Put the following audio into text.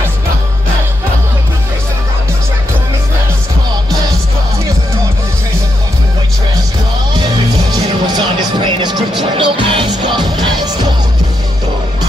Generals on this plane is kryptonite. No ass.